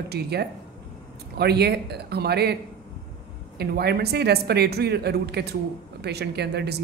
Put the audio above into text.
Bacteria है और ये हमारे इन्वायरमेंट से रेस्पिरेटरी रूट के थ्रू पेशेंट के अंदर डिजीज।